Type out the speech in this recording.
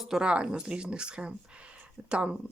Реально з різних схем. Там.